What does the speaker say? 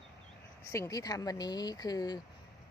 สิ่งที่ทำวันนี้คือ